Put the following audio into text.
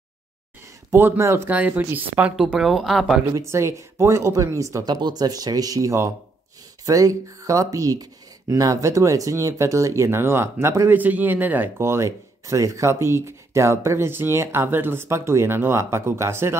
Pojďme utkání proti Spartu Prahu a Pardubice, boj o první místo tabulce včerejšího. Filip Chlapík ve druhé třetině vedl 1-0. Na první třetině nedali góly. Filip Chlapík dal první třetině a vedl Spartu 1-0. Pak Lukáš Sedlák.